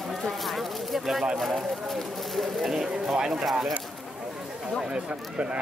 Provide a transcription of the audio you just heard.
เรียบร้อยหมดแล้ว อันนี้ถวายหลวงตา ให้ท่านเป็น